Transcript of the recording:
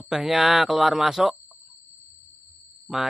Abahnya keluar masuk.